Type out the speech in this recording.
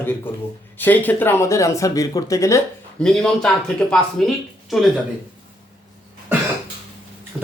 বের করব। সেই ক্ষেত্রে আমাদের অ্যান্সার বের করতে গেলে মিনিমাম 4 থেকে 5 মিনিট চলে যাবে।